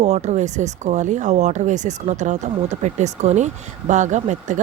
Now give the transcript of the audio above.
Water వేసేసుకోవాలి. ఆ water వేసేసుకున్న తర్వాత మూత పెట్టేసుకొని బాగా మెత్తగా.